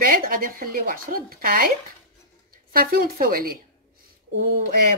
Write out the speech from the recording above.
بعد غادي نخليه 10 دقائق صافي ونطفيو عليه.